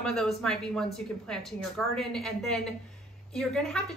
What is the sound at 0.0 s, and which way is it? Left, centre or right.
A woman's voice, centre.